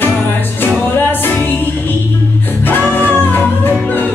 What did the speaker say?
Eyes is all I see. Oh, blue.